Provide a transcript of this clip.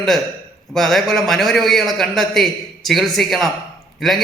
അപ്പോൾ അതേപോലെ മനോരോഗികളെ കണ്ടെത്തി ചികിത്സിക്കണം. ഇല്ലെങ്കിൽ.